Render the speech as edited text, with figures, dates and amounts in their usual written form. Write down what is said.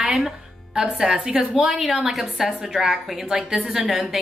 I'm obsessed because one, you know, I'm like obsessed with drag queens. Like this is a known thing.